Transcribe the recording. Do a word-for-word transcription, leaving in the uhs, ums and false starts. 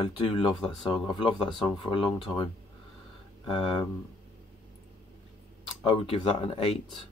I do love that song. I've loved that song for a long time. Um, I would give that an eight.